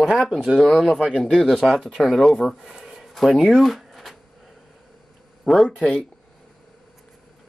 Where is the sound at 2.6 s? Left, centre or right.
Centre.